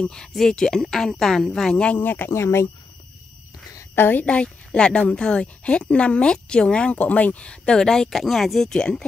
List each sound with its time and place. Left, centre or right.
0.3 s speech: centre
2.0 s speech: left
2.3 s speech: left
3.9 s speech: left
4.2 s speech: left
8.2 s speech: centre